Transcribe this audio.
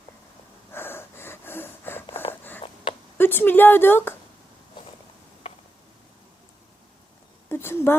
3 milyar da yok. Bütün